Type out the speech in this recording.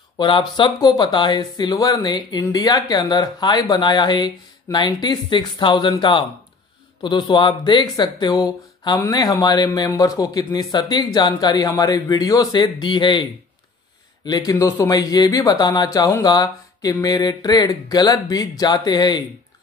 और आप सबको पता है सिल्वर ने इंडिया के अंदर हाई बनाया है 96,000 का। तो दोस्तों आप देख सकते हो हमने हमारे मेंबर्स को कितनी सटीक जानकारी हमारे वीडियो से दी है। लेकिन दोस्तों मैं ये भी बताना चाहूंगा कि मेरे ट्रेड गलत भी जाते हैं।